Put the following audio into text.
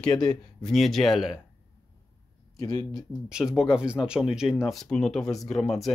Kiedy? W niedzielę. Kiedy przez Boga wyznaczony dzień na wspólnotowe zgromadzenie.